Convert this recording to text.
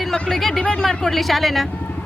ಮಕ್ಕಳಿಗೆ ಡಿವೈಡ್ ಮಾಡಿಕೊಡ್ಲಿ ಶಾಲೆನ.